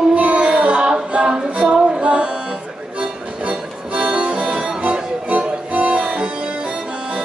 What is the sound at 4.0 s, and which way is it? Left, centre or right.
Music, right.